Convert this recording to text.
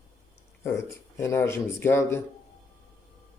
Evet, enerjimiz geldi.